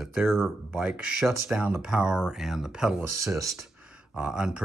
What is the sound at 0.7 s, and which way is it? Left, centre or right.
Speech, right.